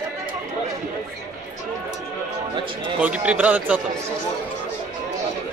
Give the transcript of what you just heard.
Кой ги прибра децата?